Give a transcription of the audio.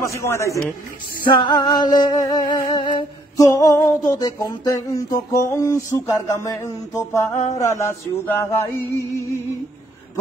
Así como esta dice. Sale todo de contento con su cargamento para la ciudad ahí.